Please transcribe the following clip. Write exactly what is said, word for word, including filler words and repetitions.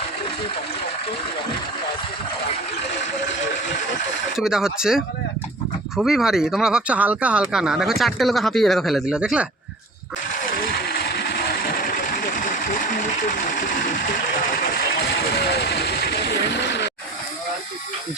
অসুবিধা হচ্ছে, খুবই ভারী। তোমরা ভাবছো হালকা, হালকা না। দেখো চারটে লোক হাঁপিয়ে দেখো ফেলে দিল, দেখলে?